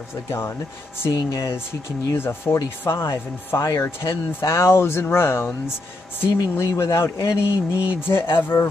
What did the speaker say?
The gun, seeing as he can use a 45 and fire 10,000 rounds, seemingly without any need to ever